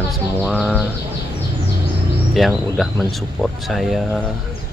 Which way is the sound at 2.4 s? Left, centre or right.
Centre.